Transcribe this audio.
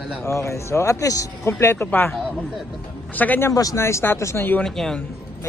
Okay, so at least kompleto pa. Oo, kompleto. Sa ganyan, boss, na status ng unit ngayon, may